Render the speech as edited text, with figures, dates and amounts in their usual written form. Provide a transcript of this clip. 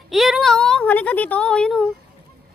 Iyan nga oh. Halika dito oh. Yun oh.